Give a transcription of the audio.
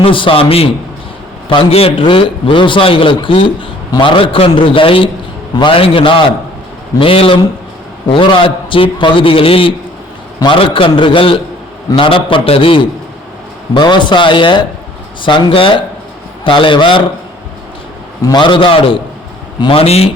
பொன்னுசாமி பங்கேற்று விவசாயிகளுக்கு மரக்கன்றுகளை வழங்கினார். மேலும் ஊராட்சி பகுதிகளில் மரக்கன்றுகள் நடப்பட்டது. விவசாய சங்க தலைவர் மருதாடு மணி.